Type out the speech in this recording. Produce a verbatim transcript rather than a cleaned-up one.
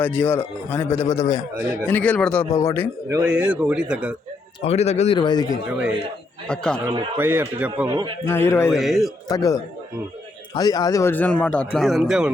జీవాలు అన్ని పెద్ద పెద్ద. ఎన్ని కేజీలు పడుతుంది ఒకటి? ఇరవై ఐదుకి ఒకటి తగ్గదు. ఒకటి తగ్గదు ఇరవై ఐదుకి. ఇరవై ఐదు. పక్కా. మనం ముప్పై అట్లా చెప్పము. ఆ, ఇరవై ఐదు తగ్గదు. ఉం. అది అది ఒరిజినల్ మాట అట్లా. అది అంతే.